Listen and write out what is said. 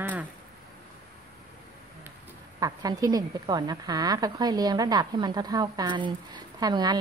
ปักชั้นที่1ไปก่อนนะคะ ค่อยๆเรียงระดับให้มันเท่าๆกัน ถ้าไม่งั้น